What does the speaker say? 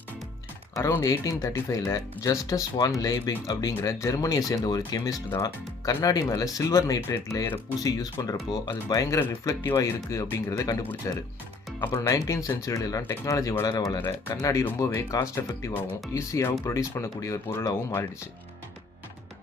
Around 1835ல ஜஸ்டஸ் வான் லேபிக் அப்படிங்கிற ஜெர்மனியை சேர்ந்த ஒரு கெமிஸ்ட் தான் கண்ணாடி மேலே சில்வர் நைட்ரேட் லேயரை பூசி யூஸ் பண்ணுறப்போ அது பயங்கர ரிஃப்ளெக்டிவாக இருக்குது அப்படிங்கிறத கண்டுபிடிச்சாரு. அப்புறம் 19th சென்ச்சுரியிலலாம் டெக்னாலஜி வளர வளர கண்ணாடி ரொம்பவே காஸ்ட் எஃபெக்டிவாகவும் ஈஸியாகவும் ப்ரொடியூஸ் பண்ணக்கூடிய ஒரு பொருளாகவும் மாறிடுச்சு.